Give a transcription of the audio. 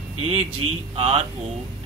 AGRONOMY।